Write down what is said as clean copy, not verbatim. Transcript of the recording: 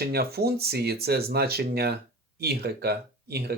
Функції — це значення y, y.